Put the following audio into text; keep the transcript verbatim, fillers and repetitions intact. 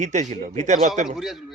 ভিতে ছিল, ভিতের রক্তে। ঘুরিয়ে।